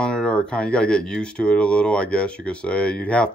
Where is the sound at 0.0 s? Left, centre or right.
Centre.